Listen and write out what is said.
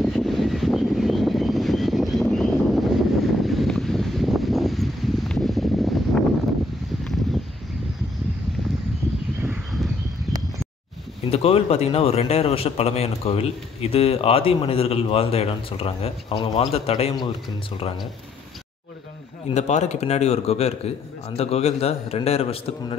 இந்த கோவில் பார்த்திங்கன்னா ஒரு 2000 வருஷம் பழமையான கோவில். இது ஆதி மனிதர்கள் வாழ்ந்த இடம்னு சொல்கிறாங்க. அவங்க வாழ்ந்த தடயமும் இருக்குதுன்னு சொல்கிறாங்க. இந்த பாறைக்கு பின்னாடி ஒரு குகை இருக்குது. அந்த குகையில் தான் 2000 வருஷத்துக்கு முன்னாடி.